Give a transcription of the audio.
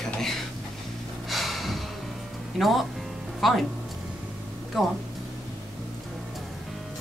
Okay. You know what? Fine. Go on.